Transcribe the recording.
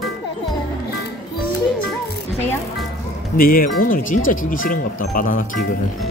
주세요. 근데 얘 오늘 진짜 주기 싫은갑다, 바나나 케이크는.